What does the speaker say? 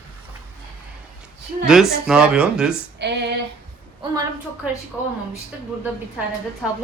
Şimdi Dız, ne yapıyorsun Dız? Umarım çok karışık olmamıştır. Burada bir tane de tablo.